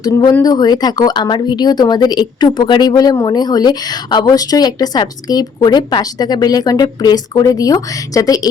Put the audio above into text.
নতুন বন্ধু হয়ে থাকো, আমার ভিডিও তোমাদের একটু উপকারী বলে মনে হলে অবশ্যই একটা সাবস্ক্রাইব করে পাশে থাকা বেল আইকনটা প্রেস করে দিও, যাতে।